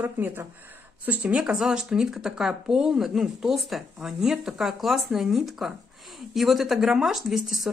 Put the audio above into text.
Метров. Слушайте, мне казалось, что нитка такая полная, ну, толстая. А нет, такая классная нитка. И вот эта граммаж 240.